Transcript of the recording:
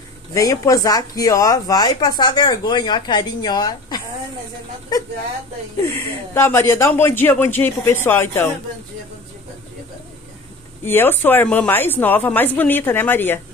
Venho posar aqui, ó. Vai passar vergonha, ó, carinho, ó. Ai, mas é madrugada ainda. Tá, Maria, dá um bom dia aí pro pessoal, então. Bom dia, bom dia, bom dia, bom dia. E eu sou a irmã mais nova, mais bonita, né, Maria?